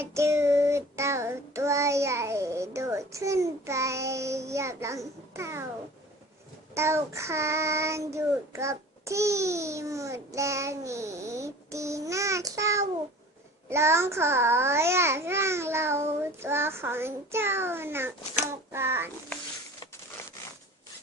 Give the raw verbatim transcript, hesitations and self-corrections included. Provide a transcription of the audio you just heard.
เจอเต่าตัวใหญ่โดดขึ้นไปเหยียบหลังเต่า เต่าคลานอยู่กับที่หมดแรงหนีตีหน้าเศร้า ร้องขออย่าสร้างเราตัวของเจ้าหนักเอาการ